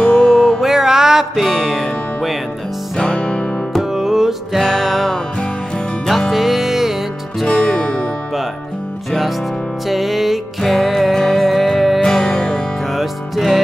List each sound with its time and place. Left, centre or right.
0.1 s music: centre
3.0 s music: centre
3.9 s music: centre
9.8 s music: centre
12.9 s music: centre